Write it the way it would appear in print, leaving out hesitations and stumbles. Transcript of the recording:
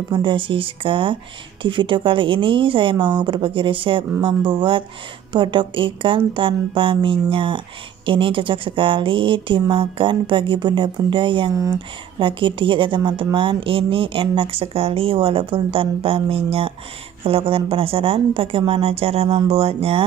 Bunda Siska. Di video kali ini saya mau berbagi resep membuat botok ikan tanpa minyak. Ini cocok sekali dimakan bagi bunda-bunda yang lagi diet ya teman-teman. Ini enak sekali walaupun tanpa minyak. Kalau kalian penasaran bagaimana cara membuatnya,